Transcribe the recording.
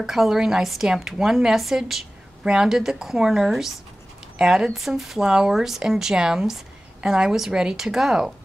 Coloring, I stamped one message, rounded the corners, added some flowers and gems, and I was ready to go.